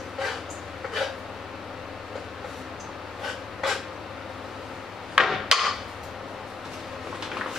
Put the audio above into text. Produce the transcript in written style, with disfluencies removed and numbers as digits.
(no speech)